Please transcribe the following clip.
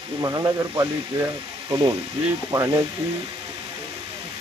की महानगरपालिकेकडून जी पाण्याची.